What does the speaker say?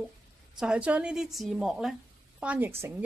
就係將呢啲字幕呢翻譯成。